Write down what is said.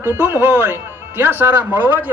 કુટુંબ હોય ત્યાં સારા મળવા.